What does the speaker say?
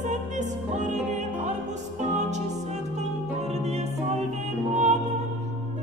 Et discordiae arcus pacis et concordiae salve mater.